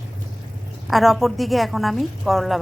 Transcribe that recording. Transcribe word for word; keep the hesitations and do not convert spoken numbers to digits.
আর অপর দিকে এখন আমি করলা।